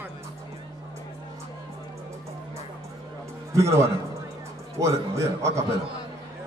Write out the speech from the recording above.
Fling the one. Hold it now, yeah, acapella.